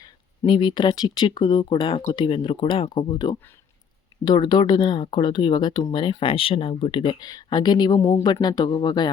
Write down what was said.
ನೀವು ಈ ಥರ ಚಿಕ್ಕ ಚಿಕ್ಕದು ಕೂಡ ಹಾಕೋತೀವಿ ಅಂದರೂ ಕೂಡ ಹಾಕೋಬೋದು. ದೊಡ್ಡ ದೊಡ್ಡದನ್ನ ಹಾಕ್ಕೊಳ್ಳೋದು ಇವಾಗ ತುಂಬಾ ಫ್ಯಾಷನ್ ಆಗಿಬಿಟ್ಟಿದೆ. ಹಾಗೆ ನೀವು ಮೂಗ್ಬಟ್ಟನ್ನ ತಗೋವಾಗ.